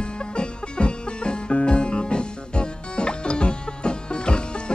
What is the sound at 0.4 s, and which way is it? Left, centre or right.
Music, left.